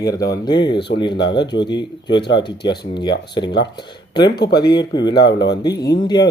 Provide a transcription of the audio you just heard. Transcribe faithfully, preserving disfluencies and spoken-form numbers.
அப்படிங்கிறத வந்து சொல்லியிருந்தாங்க ஜோதி ஜோதிராதித்யா சிந்தியா, சரிங்களா? ட்ரம்ப் பதவியேற்பு விழாவில் வந்து இந்தியா.